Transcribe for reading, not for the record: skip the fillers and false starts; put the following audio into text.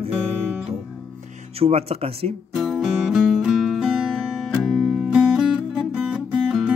ري دو. شوفوا بعض التقاسيم.